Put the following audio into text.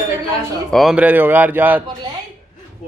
Hombre de hogar ya. Por ley.